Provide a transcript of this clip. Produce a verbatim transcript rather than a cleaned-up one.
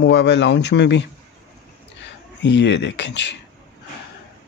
हुआ है लाउंज में भी। ये देखें जी।